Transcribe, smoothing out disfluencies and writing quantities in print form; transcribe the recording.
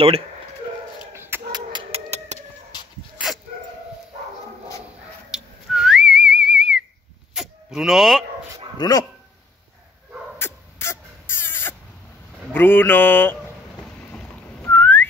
Bruno, Bruno, Bruno.